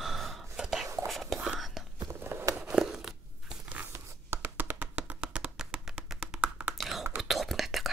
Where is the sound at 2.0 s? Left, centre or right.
Right.